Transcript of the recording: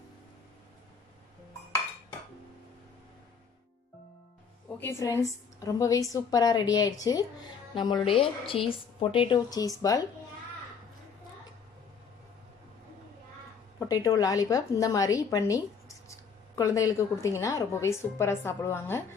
Okay friends, ரொம்பவே சூப்பராக ready ஆயிடுச்சு நம்மளுடைய cheese potato cheese ball, potato lollipop. இந்த மாதிரி பண்ணி குழந்தைகளுக்கு கொடுத்தீங்கன்னா ரொம்பவே சூப்பராக சாப்பிடுவாங்க.